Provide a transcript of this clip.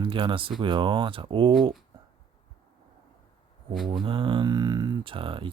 개 하나 쓰고요. 자, 5, 5는 자,